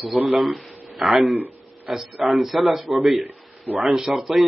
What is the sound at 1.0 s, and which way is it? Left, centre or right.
A man's voice, centre.